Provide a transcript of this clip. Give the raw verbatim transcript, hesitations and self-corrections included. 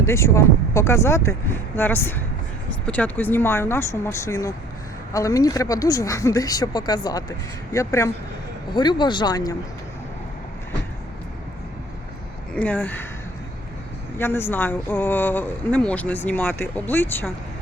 Дещо вам показати. Зараз спочатку знімаю нашу машину, але мені треба дуже вам дещо показати. Я прям горю бажанням. Е, Я не знаю, о, не можна знімати обличчя.